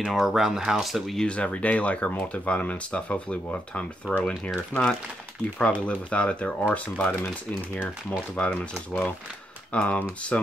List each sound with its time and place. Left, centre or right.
0.0 s speech: centre
1.2 s speech: left
4.7 s speech: right
5.6 s speech: left
8.4 s speech: left